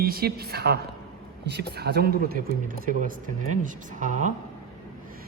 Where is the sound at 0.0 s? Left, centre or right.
Right.